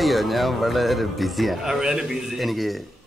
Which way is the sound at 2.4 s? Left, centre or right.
Centre.